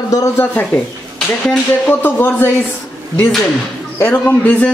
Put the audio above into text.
দরজা থাকে। দেখেন যে কত গর্জিয়াস ডিজাইন, এরকম ডিজাইন।